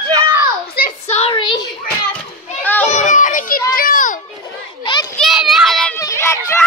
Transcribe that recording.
I said sorry. It's getting out of control. It's getting out of control.